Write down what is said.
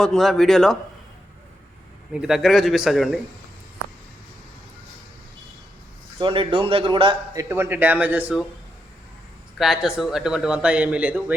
అవుతుందా వీడియోలో మీకు దగ్గరగా చూపిస్తా చూడండి. చూడండి, డూమ్ దగ్గర కూడా ఎటువంటి డ్యామేజెస్, స్క్రాచెస్ అటువంటివంతా ఏమీ లేదు.